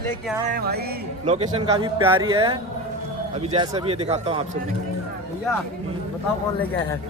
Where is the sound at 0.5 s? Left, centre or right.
Right.